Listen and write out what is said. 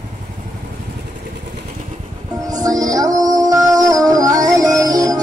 صلى الله عليك.